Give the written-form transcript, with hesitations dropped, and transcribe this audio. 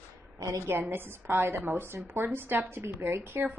And again, this is probably the most important step to be very careful.